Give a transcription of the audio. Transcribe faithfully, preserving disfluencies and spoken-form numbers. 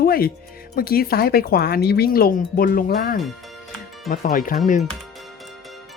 ด้วย เมื่อกี้ซ้ายไปขวาอันนี้วิ่งลงบนลงล่าง มาต่ออีกครั้งหนึ่ง